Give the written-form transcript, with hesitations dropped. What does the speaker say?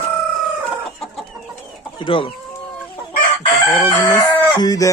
Yürü oğlum. Horozumuz tüyde.